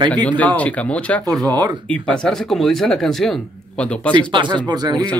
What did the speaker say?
Cañón del Chicamocha. Por favor. Y pasarse como dice la canción. Cuando pases por San Gil.